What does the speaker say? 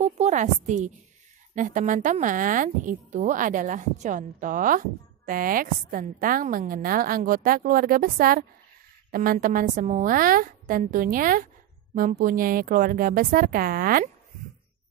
Pupurasti. Nah, teman-teman, itu adalah contoh teks tentang mengenal anggota keluarga besar. Teman-teman semua tentunya mempunyai keluarga besar kan?